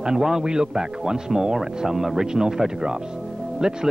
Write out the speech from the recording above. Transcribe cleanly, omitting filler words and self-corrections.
And while we look back once more at some original photographs, let's